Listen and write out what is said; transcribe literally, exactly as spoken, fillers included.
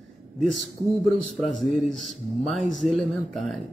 Descubra os prazeres mais elementares.